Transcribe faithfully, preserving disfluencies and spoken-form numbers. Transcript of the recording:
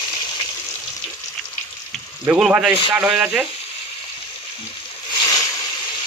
বেগুন ভাজা স্টার্ট হয়ে গেছে।